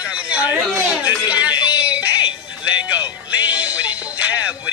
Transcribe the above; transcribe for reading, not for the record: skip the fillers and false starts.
Hey, let go, lean with it, dab with it.